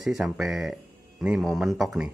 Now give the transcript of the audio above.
Sih sampai ini mau mentok nih.